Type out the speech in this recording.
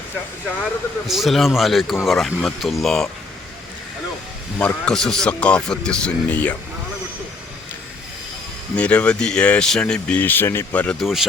അസ്സലാമു അലൈക്കും വറഹ്മത്തുള്ളാ. മർക്കസു സഖാഫത്തി സുന്നിയ നിരവധി ഏഷണി ഭീഷണി പരദൂഷ.